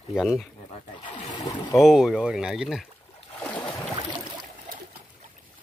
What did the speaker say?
Rảnh. Ôi ôi, đằng này dính nè.